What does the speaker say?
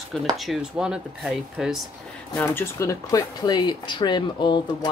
Going to choose one of the papers. Now I'm just going to quickly trim all the